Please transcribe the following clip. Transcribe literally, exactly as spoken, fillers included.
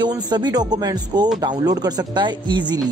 उन सभी डॉक्यूमेंट्स को डाउनलोड कर सकता है इजीली।